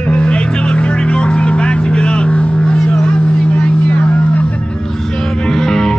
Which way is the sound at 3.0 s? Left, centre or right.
Left.